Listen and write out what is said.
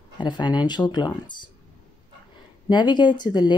At a financial glance. Navigate to the